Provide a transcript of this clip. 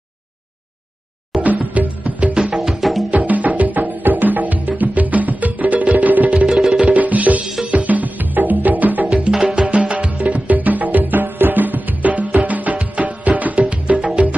(no speech)